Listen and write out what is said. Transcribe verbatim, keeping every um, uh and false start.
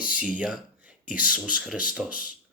Месія Ісус Христос.